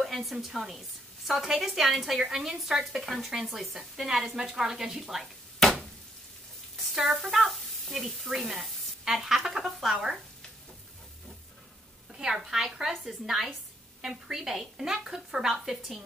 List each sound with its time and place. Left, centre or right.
0.0 s a woman's voice: centre
3.9 s a woman's voice: centre
5.2 s a sound: centre
6.9 s a woman's voice: centre
12.1 s a woman's voice: centre